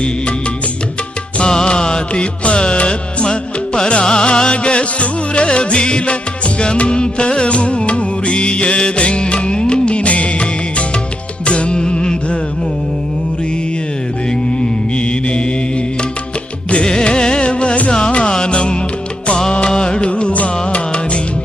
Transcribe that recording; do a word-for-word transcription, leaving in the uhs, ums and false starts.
ആദിപത്മ പരാഗസുരഭില ഗന്ധമൂറിയതെങ്ങിനെ, ഗന്ധമൂറിയതെങ്ങിനെ? ദേവഗാനം പാടുവാനി.